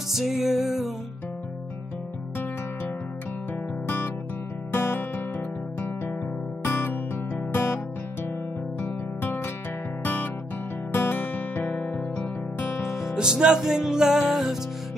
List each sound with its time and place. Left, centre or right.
0.1 s music: centre
3.8 s music: left
6.6 s music: left
12.9 s music: centre